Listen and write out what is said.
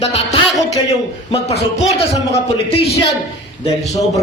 Natatakot kayong magpasuporta sa mga politician dahil sobra.